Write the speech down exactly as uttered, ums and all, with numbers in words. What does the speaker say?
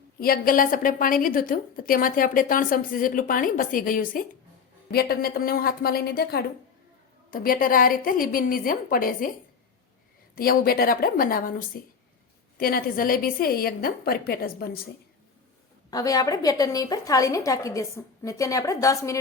એક ગ્લાસ આપણે પાણી લીધું હતું, તો તેમાંથી આપણે ત્રણ ચમચી જેટલું પાણી બચી ગયું છે. બેટરને તમને હું હાથમાં લઈને દેખાડું તો બેટર આ રીતે લીબીનની જેમ પડે છે. તો એવું બેટર આપણે બનાવવાનું છે. તેનાથી જલેબી છે એ એકદમ પરફેક્ટ જ બનશે. હવે આપણે બેટરની ઉપર થાળીને ઢાંકી દઈશું અને તેને આપણે દસ મિનિટ.